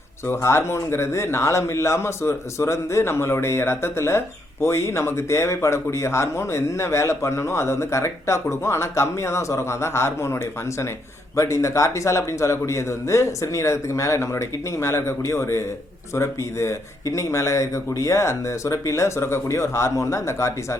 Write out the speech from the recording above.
So ஹார்மோனுங்கிறது நாளம் இல்லாமல் சுரந்து நம்மளுடைய ரத்தத்தில் போய் நமக்கு தேவைப்படக்கூடிய ஹார்மோன் என்ன வேலை பண்ணணும் அதை வந்து கரெக்டாக கொடுக்கும். ஆனால் கம்மியாக தான் சுரக்கும். அதான் ஹார்மோனுடைய ஃபங்க்ஷனே. பட் இந்த கார்டிசால் அப்படின்னு சொல்லக்கூடியது வந்து சிறுநீரகத்துக்கு மேலே, நம்மளுடைய கிட்னிக்கு மேலே இருக்கக்கூடிய ஒரு சுரப்பி. இது கிட்னிக்கு மேலே இருக்கக்கூடிய அந்த சுரப்பியில் சுரக்கக்கூடிய ஒரு ஹார்மோன் தான் இந்த கார்டிசால்.